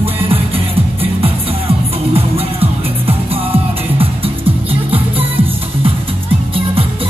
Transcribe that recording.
It again. Hit the town, fool around, let's go party. You can touch, you can.